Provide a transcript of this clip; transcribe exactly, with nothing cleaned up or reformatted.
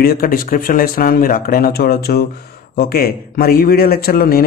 Video యొక్క డిస్క్రిప్షన్లో ఇస్తున్నాను, మీరు అక్కడైనా చూడొచ్చు. ఓకే, మరి ఈ వీడియో లెక్చర్లో నేను.